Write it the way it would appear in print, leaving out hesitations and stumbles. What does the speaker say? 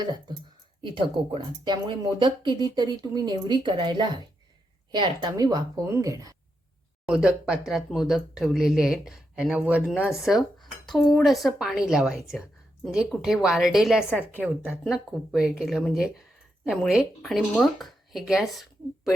जातं इथं कोकणात, त्यामुळे मोदक कधी तरी तुम्ही नेवरी करायला हवे. हे आता मी वाफवून घेणार. मोदक पात्रात मोदक ठेवलेले आहेत. यांना वरनं असं थोडंसं पाणी लावायचं, म्हणजे कुठे वारडेल्यासारखे होतात ना खूप वेळ केलं म्हणजे, त्यामुळे. आणि मग हे गॅस.